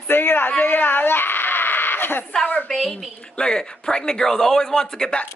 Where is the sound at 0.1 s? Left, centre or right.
Left.